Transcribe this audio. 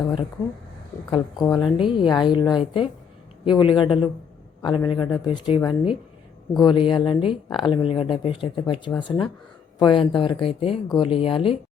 వరకు కలుపుకోవాలండి. ఈ ఆయిల్లో అయితే ఈ ఉల్లిగడ్డలు, అల్లం ఎల్లిగడ్డ పేస్ట్ ఇవన్నీ గోలియాలండి. అల్లం ఎల్లిగడ్డ పేస్ట్ అయితే పచ్చివాసన పోయేంత వరకు అయితే గోలియాలి.